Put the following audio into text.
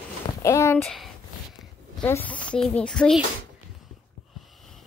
And just see me sleep.